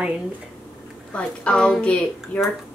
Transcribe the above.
Like, I'll get your